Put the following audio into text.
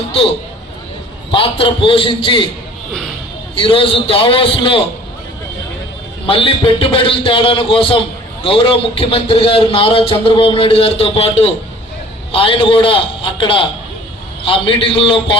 వంతు పాత్ర పోషించి ఈరోజు దావోస్లో మళ్ళీ పెట్టుబడులు తేడానికి కోసం గౌరవ ముఖ్యమంత్రి గారు నారా చంద్రబాబు నాయుడు గారితో పాటు ఆయన కూడా అక్కడ ఆ మీటింగుల్లో.